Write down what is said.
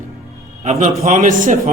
আপনার ফর্ম এসছে?